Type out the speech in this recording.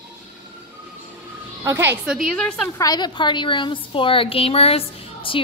Okay, so these are some private party rooms for gamers to